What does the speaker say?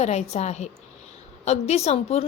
करायचा आहे. अगदी संपूर्ण.